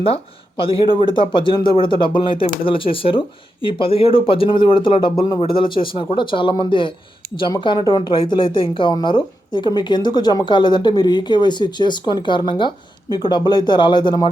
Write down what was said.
17వ విడత, 18వ విడత డబ్బులను అయితే విడుదల చేశారు. ఈ 17, 18 విడతల డబ్బులను విడుదల చేసినా కూడా చాలామంది జమ కానటువంటి రైతులు అయితే ఇంకా ఉన్నారు. ఇక మీకు ఎందుకు జమ కాలేదంటే మీరు ఈకేవైసీ చేసుకోని కారణంగా మీకు డబ్బులు అయితే రాలేదన్నమాట.